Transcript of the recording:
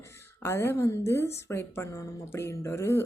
அதை வந்து ஸ்ப்ரெட் பண்ணணும் அப்படின்ற ஒரு.